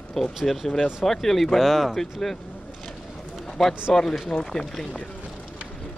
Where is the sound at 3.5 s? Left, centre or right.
Centre.